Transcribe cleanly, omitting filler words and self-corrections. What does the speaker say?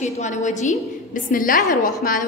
Shaitanir Rajeem. Bismillahir.